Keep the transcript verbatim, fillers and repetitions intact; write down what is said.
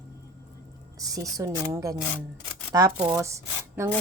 Seasoning, ganyan. Tapos, nang